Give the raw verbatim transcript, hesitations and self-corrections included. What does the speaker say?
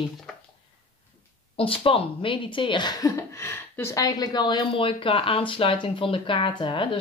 Ontspan, mediteer. Dus eigenlijk wel heel mooi qua aansluiting van de kaarten. Hè? Dus